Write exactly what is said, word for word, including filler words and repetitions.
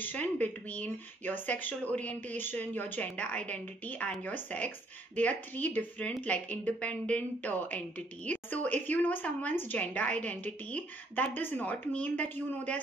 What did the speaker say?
Between your sexual orientation, your gender identity, and your sex. They are three different, like independent uh, entities. So if you know someone's gender identity, that does not mean that you know their